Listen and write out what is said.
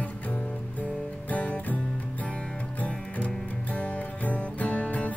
(no speech)